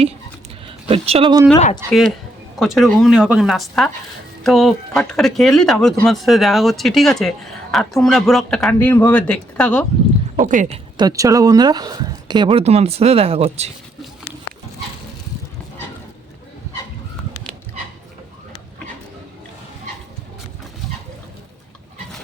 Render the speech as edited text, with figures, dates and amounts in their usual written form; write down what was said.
তো চলো বন্ধুরা, আজকে কচুরি ঘুগনি হবে নাস্তা। তো ফট করে খেয়ে নিই, তারপরে তোমার সাথে দেখা করছি, ঠিক আছে? আর তোমরা ব্লগটা কন্টিনিউভাবে দেখতে থাকো, ওকে? তো চলো বন্ধুরা, খেয়ে পরে তোমাদের সাথে দেখা করছি।